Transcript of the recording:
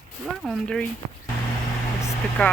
Laundry. Ось така.